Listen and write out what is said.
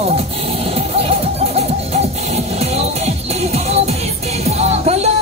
간다!